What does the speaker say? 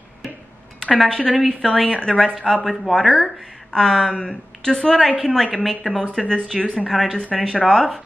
I'm actually going to be filling the rest up with water, just so that I can like make the most of this juice and kind of just finish it off.